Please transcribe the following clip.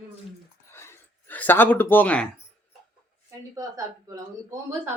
சாப்பிட்டு போங்க. கண்டிப்பா சாப்பிட்டு போகலாம். போகும்போது.